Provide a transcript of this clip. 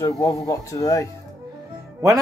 So what have we got today? When